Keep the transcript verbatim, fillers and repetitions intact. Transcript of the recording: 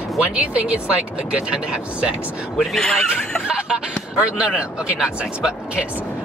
When do you think it's like a good time to have sex? Would it be like, or no, no, no, okay, not sex, but kiss.